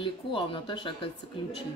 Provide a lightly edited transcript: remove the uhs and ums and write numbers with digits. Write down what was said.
Далеко, а у Наташи, оказывается, ключи.